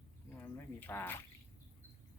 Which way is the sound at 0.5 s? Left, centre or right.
Centre.